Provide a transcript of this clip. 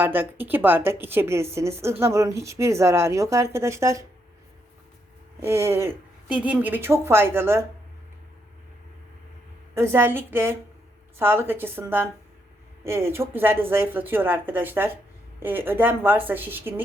Bardak, 2 bardak içebilirsiniz. Ihlamurun hiçbir zararı yok arkadaşlar. Dediğim gibi çok faydalı. Özellikle sağlık açısından çok güzel de zayıflatıyor arkadaşlar. Ödem varsa, şişkinlik